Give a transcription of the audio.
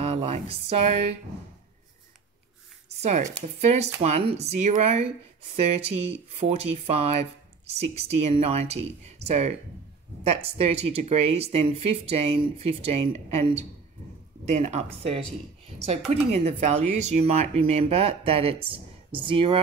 Like so. So the first one, 0, 30, 45, 60 and 90. So that's 30 degrees, then 15, 15, and then up 30. So putting in the values, you might remember that it's 0.